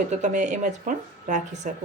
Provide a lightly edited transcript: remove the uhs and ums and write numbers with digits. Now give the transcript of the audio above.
તો તમે એમ જ પણ રાખી શકો.